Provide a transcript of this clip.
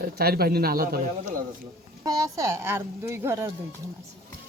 চার বাহিনী না আলাদা আলাদা? ভাই আছে আর দুই ঘরের দুইজন আছে।